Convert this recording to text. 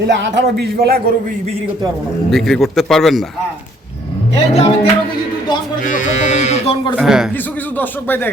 18-20 বেলায় গরু বিক্রি করতে পারবো না। বিক্রি করতে পারবেন না। হ্যাঁ, এই যে আমি 13 কেজি দুধ দহন করে দেবো, 14 কেজি দুধ দহন করে দেবো। কিছু কিছু দর্শক ভাই।